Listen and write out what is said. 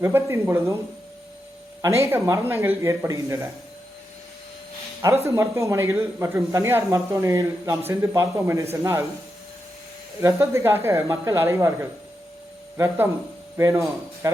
விபத்தின் பொழுதும் அநேக மரணங்கள் ஏற்படுகின்றன. அரசு மருத்துவமனைகள் மற்றும் தனியார் மருத்துவமனையில் நாம் சென்று பார்த்தோம் என்று சொன்னால், இரத்தத்துக்காக மக்கள் அலைவார்கள். இரத்தம் வேணும்.